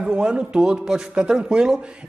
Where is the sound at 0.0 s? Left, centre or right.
Centre.